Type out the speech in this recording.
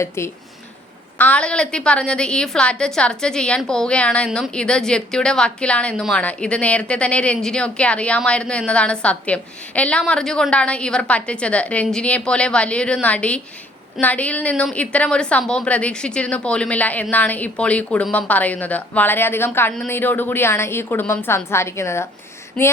ആളുകളെത്തി പറഞ്ഞത് ഈ ഫ്ലാറ്റ് ചർച്ച ചെയ്യാൻ പോവുകയാണെന്നും ഇത് ജപ്തിയുടെ വക്കിലാണെന്നുമാണ്. ഇത് നേരത്തെ തന്നെ രഞ്ജിനിയൊക്കെ അറിയാമായിരുന്നു എന്നതാണ് സത്യം. എല്ലാം അറിഞ്ഞുകൊണ്ടാണ് ഇവർ പറ്റിച്ചത്. രഞ്ജിനിയെ പോലെ വലിയൊരു നടിയിൽ നിന്നും ഇത്തരമൊരു സംഭവം പ്രതീക്ഷിച്ചിരുന്നു പോലുമില്ല എന്നാണ് ഇപ്പോൾ ഈ കുടുംബം പറയുന്നത്. വളരെയധികം കണ്ണുനീരോടുകൂടിയാണ് ഈ കുടുംബം സംസാരിക്കുന്നത്.